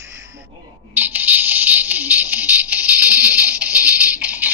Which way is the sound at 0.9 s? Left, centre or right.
Right.